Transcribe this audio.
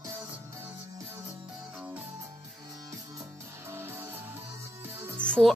4.